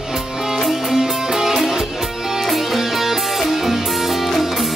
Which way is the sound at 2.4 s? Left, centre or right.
Centre.